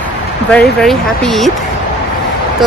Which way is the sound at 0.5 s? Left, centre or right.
Centre.